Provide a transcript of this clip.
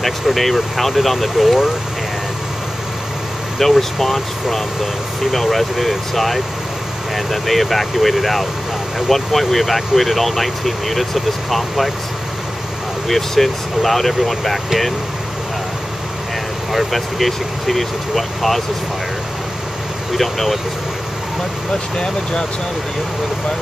Next door neighbor pounded on the door and no response from the female resident inside, and then they evacuated out. At one point, we evacuated all 19 units of this complex. We have since allowed everyone back in, and our investigation continues into what caused this fire. We don't know at this point. Much damage outside of the unit where the fire